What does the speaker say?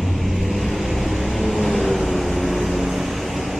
(no speech)